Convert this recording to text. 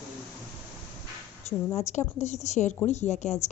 চলুন আজকে আপনাদের সাথে শেয়ার করি হিয়াকে আজকে।